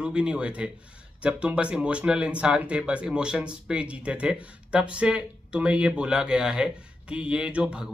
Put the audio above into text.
भी नहीं हुए थे, जब तुम बस इमोशनल इंसान थे, बस इमोशंस पे जीते थे, तब से तुम्हें ये बोला गया है कि ये जो भगवान।